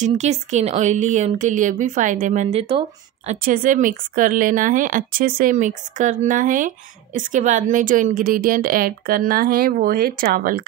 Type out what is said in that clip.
जिनकी skin oily है उनके लिए भी फ़ायदेमंद है। तो अच्छे से मिक्स कर लेना है, अच्छे से मिक्स करना है। इसके बाद में जो इंग्रेडिएंट ऐड करना है वो है चावल।